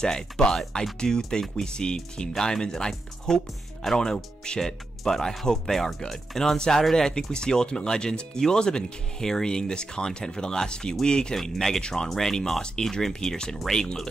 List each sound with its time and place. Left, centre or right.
0.0 s speech: centre
11.3 s speech: centre